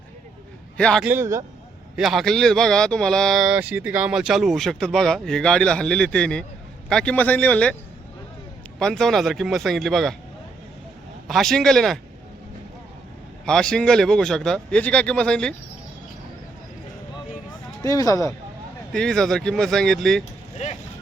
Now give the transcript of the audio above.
हे हाकलेले आहेत का? हे हाकलेले आहेत बघा. तुम्हाला शेती कामाला चालू होऊ शकतात बघा. हे गाडीला हाणलेले त्यांनी. काय किंमत सांगितली म्हणले? 55,000 किंमत सांगितली बघा. हा शिंगल आहे ना? हा शिंगल आहे, बघू शकता. याची काय किंमत सांगितली? 23,000. 23,000 किंमत सांगितली.